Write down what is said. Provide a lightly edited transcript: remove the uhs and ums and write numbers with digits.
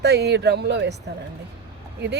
ఈ డ్రమ్లో వేస్తానండి. ఇది.